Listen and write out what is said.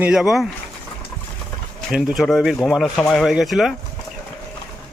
নিয়ে যাব। হিন্দু ছোটো বেবির ঘুমানোর সময় হয়ে গেছিলো।